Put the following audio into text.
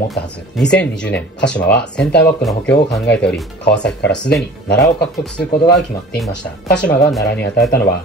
ったはず。2020年、鹿島はセンターバックの補強を考えており、川崎からすでに奈良を獲得することが決まっていました。鹿島が奈良に与えたのは、